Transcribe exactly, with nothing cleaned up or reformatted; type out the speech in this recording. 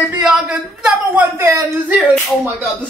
Bianca, number one fan is here. Oh my god, the